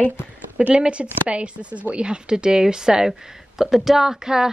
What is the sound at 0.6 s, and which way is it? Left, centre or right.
Speech, right.